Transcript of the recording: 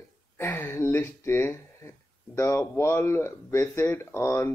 List. The wall based on.